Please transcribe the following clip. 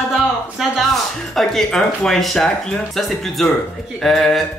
J'adore, j'adore. Ok, un point chaque, là. Ça, c'est plus dur. Ok.